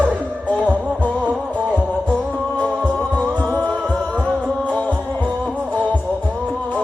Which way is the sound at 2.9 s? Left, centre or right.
Centre.